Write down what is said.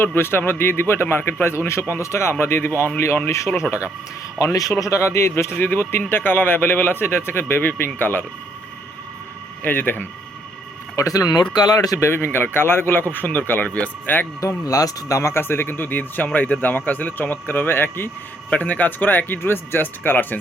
ড্রেসটা আমরা দিয়ে দিব, এটা মার্কেট প্রাইস 1950 টাকা, আমরা দিয়ে দিব অনলি অনলি 1600 টাকা। অনলি 1600 টাকা দিয়ে এই ড্রেসটা দিয়ে দিব। তিনটা কালার অ্যাভেলেবেল আছে। এটা হচ্ছে একটা baby pink colour, এই যে দেখেন, ওটা ছিল নোট কালার, এটা হচ্ছে baby pink colour. কালারগুলো খুব সুন্দর কালার ভিউয়ার্স। একদম লাস্ট ধামাকা সেলে কিন্তু দিয়ে দিচ্ছি আমরা, ঈদের ধামাকা সেলে চমৎকারভাবে একই প্যাটার্নে কাজ করা, একই dress, just colour change.